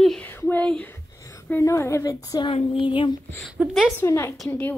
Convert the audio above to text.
Way or not if it's on medium. But this one I can do.